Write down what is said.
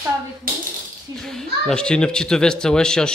Pas avec vous, c'est joli. J'ai acheté une petite veste, ouais, chez